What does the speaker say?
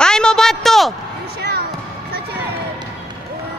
Ajmo, Bato!